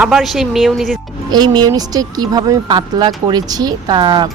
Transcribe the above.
আবার সেই মেয়োনিজ, এই মেয়োনিজটা কীভাবে আমি পাতলা করেছি তা।